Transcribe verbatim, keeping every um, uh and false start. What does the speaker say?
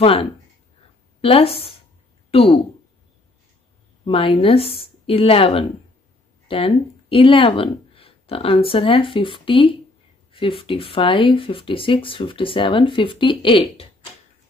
One plus two minus eleven, ten, eleven. तो answer है fifty, fifty five, fifty six, fifty seven, fifty eight.